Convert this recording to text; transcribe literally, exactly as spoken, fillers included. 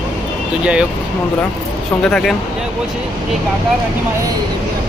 তো যাই হোক বন্ধুরা, সঙ্গে থাকেন। বলছি এই কাকা কাকিমা এই।